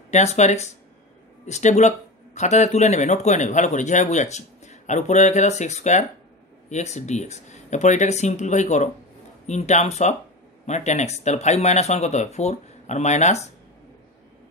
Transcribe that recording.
Tan square x. স্টেপগুলো খাতাতে তুলে নেবে, নোট করে নেবে ভালো করে যেভাবে বোঝাচ্ছি। আর উপরে রেখে দাও sec square x dx. এরপর এটাকে সিম্পলিফাই করো in terms of মানে ট্যান এক্স। তাহলে 5 মাইনাস 1 কত হয়? 4, আর মাইনাস।